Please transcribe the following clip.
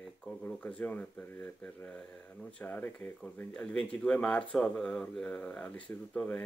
Colgo l'occasione per annunciare che il 22 marzo all'Istituto